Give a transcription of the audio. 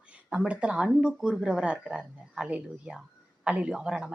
நம்மிடத்துல அன்பு கூறுகிறவரா இருக்கிறாருங்க. ஹல்லேலூயா, ஹல்லேலூயா. அவரை நம்ம